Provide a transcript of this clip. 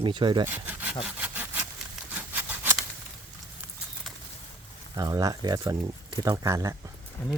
มีช่วยด้วย ครับ เอาละเหลือส่วนที่ต้องการละ อันนี้